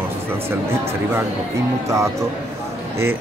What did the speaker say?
Sostanzialmente rimango immutato e